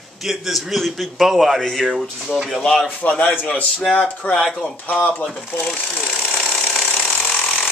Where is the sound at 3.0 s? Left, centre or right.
Left.